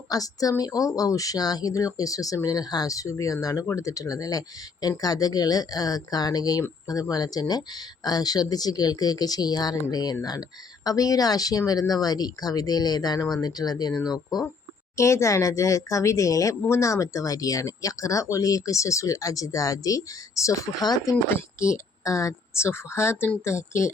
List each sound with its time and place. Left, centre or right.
0.1 s speech: left
14.9 s speech: left
20.8 s speech: left
21.2 s speech: left